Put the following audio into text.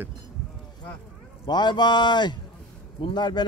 Bye bye. Bunlar ben.